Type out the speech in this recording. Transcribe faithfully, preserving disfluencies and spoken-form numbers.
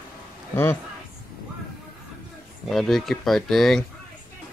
Hmm. Why do you keep fighting?